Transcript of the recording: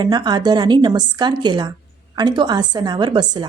आदराने नमस्कार केला आणि तो आसनावर बसला.